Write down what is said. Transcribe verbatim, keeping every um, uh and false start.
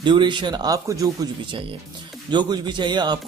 Duration, आपको जो कुछ भी चाहिए, जो कुछ भी चाहिए आपको।